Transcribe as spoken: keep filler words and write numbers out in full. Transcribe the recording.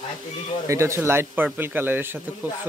এটা হচ্ছে light purple কালারের সাথে খুব।